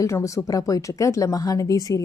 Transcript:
ரொம்ப சூப்பராக போயிட்டுருக்கு. அதில் மகாநதி சீரியல்.